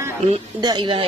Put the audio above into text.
La ilaha.